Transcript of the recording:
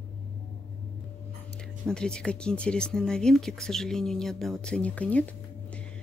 Смотрите, какие интересные новинки. К сожалению, ни одного ценника нет.